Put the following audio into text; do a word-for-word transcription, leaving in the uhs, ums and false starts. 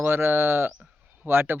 वर वाटप.